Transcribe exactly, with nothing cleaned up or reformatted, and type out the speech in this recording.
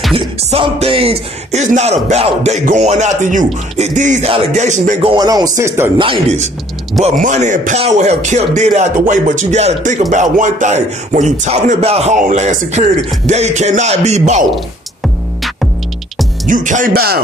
Some things, it's not about they going after you. These allegations been going on since the nineties. But money and power have kept it out the way. But you gotta think about one thing. When you're talking about Homeland Security, they cannot be bought. You can't buy them.